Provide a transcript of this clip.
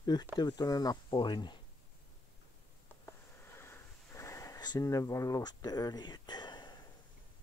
Yhteydet tuonne nappoihin. Sinne valuu sitten öljyt.